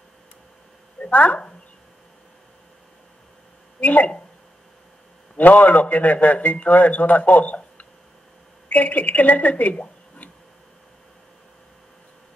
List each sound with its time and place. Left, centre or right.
1.0 s speech: left
3.8 s speech: left
5.4 s a man's voice: left